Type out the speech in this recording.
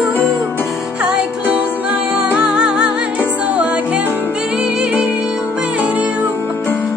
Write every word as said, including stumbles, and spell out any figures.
I close my eyes so I can be with you.